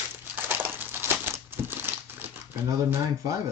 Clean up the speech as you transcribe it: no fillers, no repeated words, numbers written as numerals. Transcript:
Another 9-5.